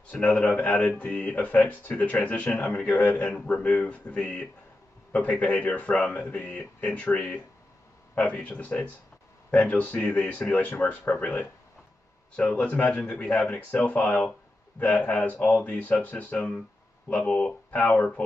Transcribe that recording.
So now that I've added the effect to the transition, I'm going to go ahead and remove the opaque behavior from the entry of each of the states. And you'll see the simulation works appropriately. So let's imagine that we have an Excel file that has all the subsystem level power.